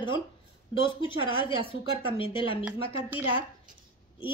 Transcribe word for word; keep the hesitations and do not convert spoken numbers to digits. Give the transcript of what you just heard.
Perdón, dos cucharadas de azúcar también de la misma cantidad.